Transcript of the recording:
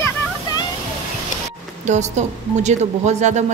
दोस्तों मुझे तो बहुत ज़्यादा।